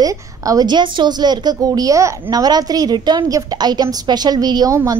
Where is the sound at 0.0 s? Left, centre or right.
Right.